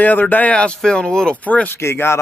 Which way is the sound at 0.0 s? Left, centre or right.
Left.